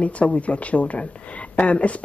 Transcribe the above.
With your children, especially.